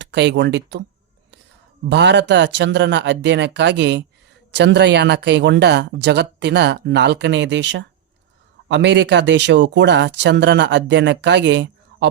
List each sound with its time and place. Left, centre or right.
0.0 s speech: right
1.9 s speech: right